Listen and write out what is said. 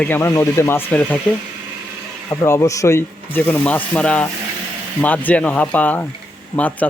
আমরা নদীতে মাছ মেরে থাকি। আপনারা অবশ্যই যে কোনো মাছ মারা, মাছ যেন হাঁপা, মাছ চাষ।